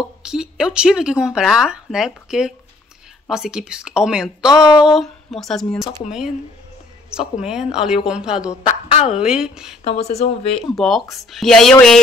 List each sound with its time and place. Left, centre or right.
0.2 s speech: centre
4.5 s a sound: centre
4.7 s speech: centre
7.4 s speech: centre
8.6 s speech: left
9.1 s speech: centre
10.0 s speech: left
10.8 s speech: centre